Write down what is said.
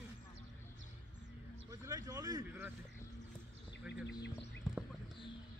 Pazi leđa, Oli! Brate. Leđa.